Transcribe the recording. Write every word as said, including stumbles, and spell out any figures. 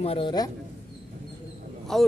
ಕುಮಾರ್ ಅವರೇ. ಅವರು.